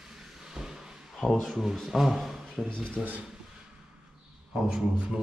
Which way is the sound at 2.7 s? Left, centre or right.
Left.